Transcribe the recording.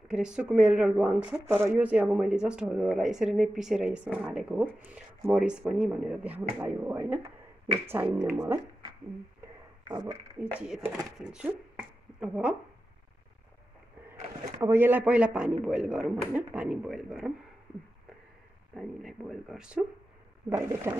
के अरे सुकमेल र ल्वाङ छ, तर यो चाहिँ अब मैले जस्ट हजुरहरूलाई यसरी नै पिसेर यसमा हालेको हो, मरिच पनि भनेर देखाउनलाई हो होइन। यो चाहिन्न मलाई। अब यो चाहिँ यता राखिदिन्छु। अब यसलाई पहिला पानी बोइल गरौँ होइन, पानी बोइल गरौँ। पानीलाई बोइल गर्छु। By the time.